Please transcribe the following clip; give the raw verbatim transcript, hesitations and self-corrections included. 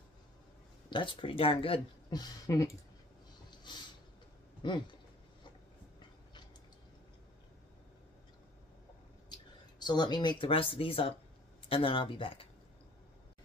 That's pretty darn good. Mm. So let me make the rest of these up, and then I'll be back.